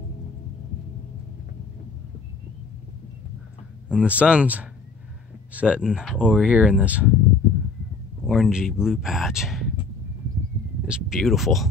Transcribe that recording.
And the sun's setting over here in this orangey blue patch. It's beautiful.